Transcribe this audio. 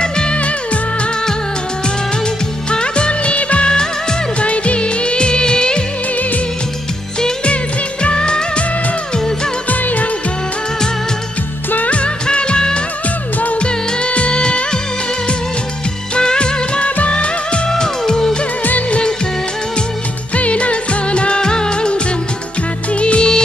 आं फागुननि बार बायदि सिमब्रे सिमब्रा जाबाय आंहा, मा खालामबावगोन मा माबावगोन नोंखौ फैना सना आंजों खाथि।